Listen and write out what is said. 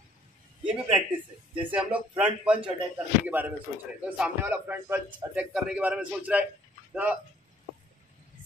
ये भी प्रैक्टिस है। जैसे हम लोग फ्रंट पंच अटैक करने के बारे में सोच रहे हैं, तो सामने वाला फ्रंट पंच अटैक करने के बारे में सोच रहा है, तो।